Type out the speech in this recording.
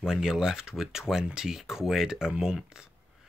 when you're left with 20 quid a month.